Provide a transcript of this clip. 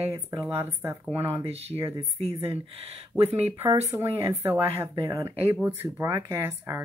It's been a lot of stuff going on this year, this season with me personally, and so I have been unable to broadcast our